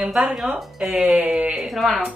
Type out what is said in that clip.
Embargo, Pero bueno.